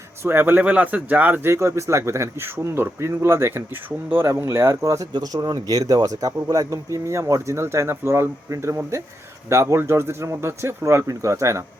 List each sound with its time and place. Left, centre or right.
0.2 s speech: right
0.6 s speech: centre
1.5 s speech: right
5.1 s speech: right